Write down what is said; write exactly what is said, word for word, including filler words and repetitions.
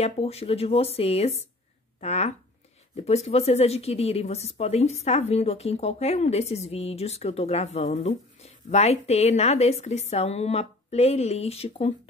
A apostila de vocês, tá? Depois que vocês adquirirem, vocês podem estar vindo aqui em qualquer um desses vídeos que eu tô gravando. Vai ter na descrição uma playlist com